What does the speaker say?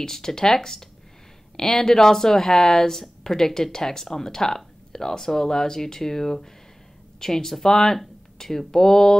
To text, and it also has predicted text on the top. It also allows you to change the font to bold.